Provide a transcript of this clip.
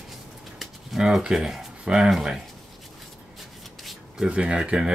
Okay, finally. Good thing I can